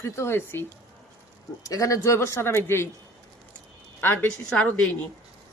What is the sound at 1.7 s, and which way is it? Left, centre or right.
Speech, left.